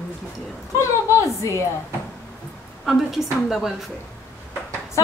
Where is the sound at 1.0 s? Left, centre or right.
Left.